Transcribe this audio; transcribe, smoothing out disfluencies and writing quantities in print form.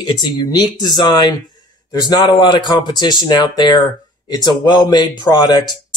It's a unique design. There's not a lot of competition out there. It's a well-made product.